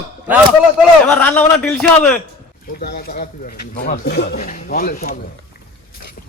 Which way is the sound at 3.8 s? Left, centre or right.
Left.